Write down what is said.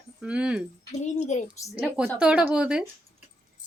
ம். Green grapes. இல்லை, கொத்தோட போகுது.